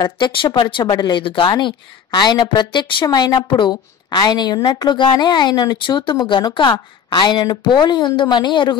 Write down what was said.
ప్రత్యక్షపరచబడలేదు గాని ఆయన ప్రత్యక్షమైనప్పుడు ఆయన ఉన్నట్లుగానే ఆయనను చూతుము గనుక ఆయనను పోలి ఉందుమని.